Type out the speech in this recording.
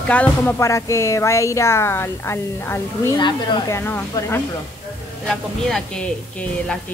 Como para que vaya a ir al ring, Mira, pero, como que ya no. Por ejemplo, la comida que la que